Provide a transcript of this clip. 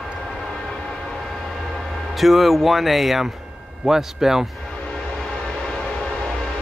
2:01 a.m. Westbound.